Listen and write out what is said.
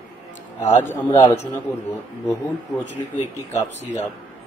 আজ আমরা আলোচনা করব বহুল প্রচলিত একটি কাপ সিরাপ।